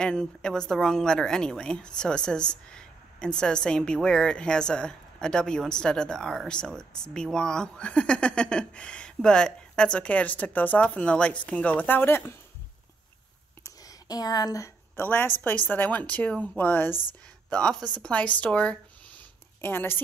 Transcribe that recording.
And it was the wrong letter anyway. So it says, instead of saying beware, it has a W instead of the R. So it's bewah. But that's okay. I just took those off and the lights can go without it. And the last place that I went to was the office supply store. And I see